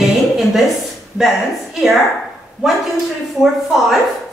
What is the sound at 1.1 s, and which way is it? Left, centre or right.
Speech, centre.